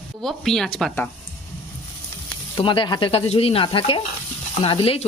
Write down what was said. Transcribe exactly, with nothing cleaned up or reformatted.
দেবো পেঁয়াজ পাতা, তোমাদের হাতের কাছে যদি না থাকে না দিলেই।